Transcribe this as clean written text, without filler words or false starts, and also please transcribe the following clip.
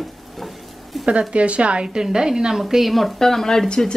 ഇപ്പം അത് അത്യാവശ്യം ആയിട്ടുണ്ട്. ഇനി നമുക്ക് ഈ മുട്ട നമ്മൾ അടിച്ചു വെച്ച